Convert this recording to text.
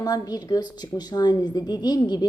Bir göz çıkmış hanenizde. Dediğim gibi.